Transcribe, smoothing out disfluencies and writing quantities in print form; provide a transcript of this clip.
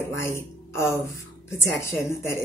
Light of protection that